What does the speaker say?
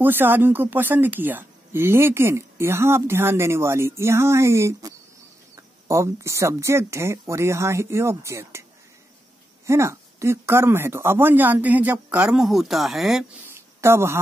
उस आदमी को पसंद किया। लेकिन यहाँ आप ध्यान देने वाली, यहाँ है ये सब्जेक्ट है और यहाँ है ये ऑब्जेक्ट है ना, तो ये कर्म है। तो अपन जानते हैं जब कर्म होता है तब।